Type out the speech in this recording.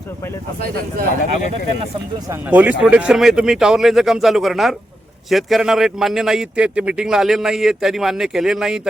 पहिले अगोदर त्यांना समजून सांगणार. पोलीस प्रोटेक्शनमध्ये तुम्ही टावर लाईनचं काम चालू करणार. शेतकऱ्यांना रेट मान्य नाही, ते ते मिटिंगला आलेले नाही आहेत, त्यांनी मान्य केलेलं नाही.